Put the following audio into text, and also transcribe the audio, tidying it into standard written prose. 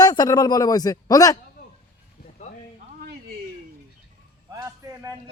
সেটার বল বলে বইছে বল দে।